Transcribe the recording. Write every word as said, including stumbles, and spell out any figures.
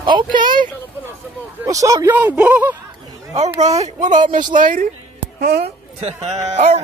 Okay. What's up, young boy? All right. What up, Miss Lady? Huh? All